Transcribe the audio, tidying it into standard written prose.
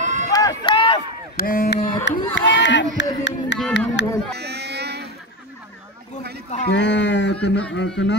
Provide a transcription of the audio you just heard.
Tua hin pe ding Golhang Boy. Kana.